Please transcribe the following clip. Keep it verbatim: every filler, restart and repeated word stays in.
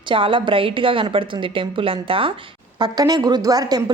చాలా బ్రైట్గా కనపడుతుంది టెంపుల్ అంతా. పక్కనే గురుద్వార టెంపుల్.